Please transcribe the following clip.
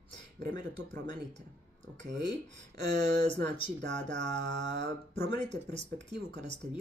Vreme je da to promenite. Ok? Znači da promenite perspektivu kada ste vi.